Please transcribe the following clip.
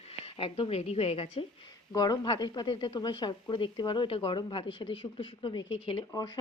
একদম রেডি হয়ে গেছে। গরম ভাতের পাতে এটা তোমরা সার্ভ করে দেখতে পারো। এটা গরম ভাতের সাথে শুকনো শুকনো মেখে খেলে অসাধারণ।